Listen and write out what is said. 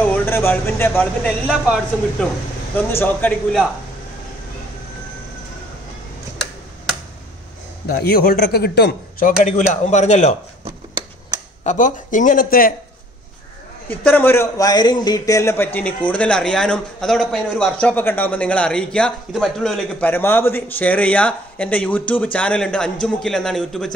Holder, ബൾബിന്റെ എല്ലാ പാർട്സും കിട്ടും. ഇതൊന്നും ഷോക്ക് അടിക്കൂല. ഈ ഹോൾഡറൊക്കെ കിട്ടും, ഷോക്ക് അടിക്കൂല, അവൻ പറഞ്ഞല്ലോ. അപ്പോൾ ഇങ്ങനത്തെ ഇത്തരമൊരു വയറിംഗ് ഡീറ്റെയിലിനെ പറ്റി ഇനി കൂടുതൽ അറിയാനും അതോടൊപ്പം ഒരു വർക്ക്ഷോപ്പൊക്കെ ഉണ്ടാകുമ്പോൾ നിങ്ങൾ അറിയിക്കുക. ഇത് മറ്റുള്ളവരിലേക്ക് പരമാവധി ഷെയർ ചെയ്യുക. എൻ്റെ യൂട്യൂബ് ചാനലുണ്ട്, അഞ്ചുമുക്കിൽ എന്നാണ് യൂട്യൂബ്.